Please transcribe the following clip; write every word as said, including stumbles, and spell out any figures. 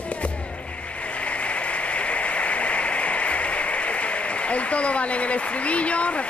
El todo vale en el estribillo.